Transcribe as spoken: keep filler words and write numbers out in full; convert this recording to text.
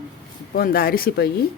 இப்போ இந்த அரிசி பை.